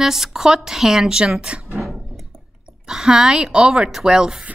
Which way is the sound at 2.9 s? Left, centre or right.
Centre.